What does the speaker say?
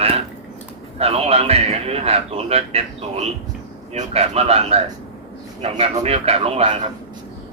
นะ ถ้าลงรางได้ก็คือ 50 กับ 70 มีโอกาสมารางได้ นอกนั้นก็มีโอกาสลงรางครับ